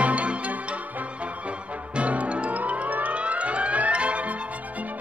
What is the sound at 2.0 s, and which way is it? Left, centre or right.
Music, right.